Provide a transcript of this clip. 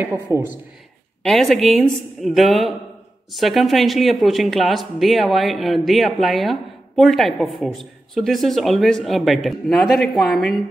Type of force. As against the circumferentially approaching clasp, they apply a pull type of force. So this is always a better. Another requirement.